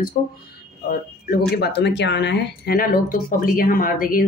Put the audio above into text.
इसको। और लोगों की बातों में क्या आना है, है ना। लोग तो पब्लिक यहाँ मार देगी।